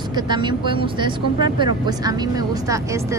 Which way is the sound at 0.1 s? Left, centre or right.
Centre.